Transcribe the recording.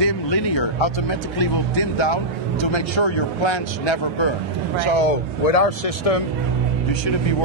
Dim linear, automatically will dim down to make sure your plants never burn. Right. So with our system, you shouldn't be worried.